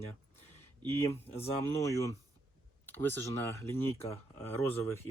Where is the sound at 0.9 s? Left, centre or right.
Centre.